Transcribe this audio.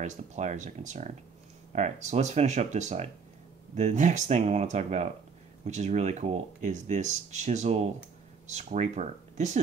As the pliers are concerned. All right, so let's finish up this side. The next thing I want to talk about, which is really cool, is this chisel scraper. This